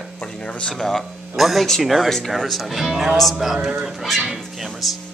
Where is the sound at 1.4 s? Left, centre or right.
Centre.